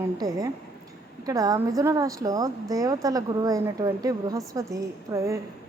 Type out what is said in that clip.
అంటే ఇక్కడ మిథున రాశిలో దేవతల గురువు అయినటువంటి బృహస్పతి.